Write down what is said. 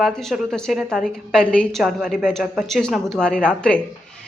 શરૂ થશે અને તારીખ 1 જાન્યુઆરી 2025ના બુધવારે રાત્રે.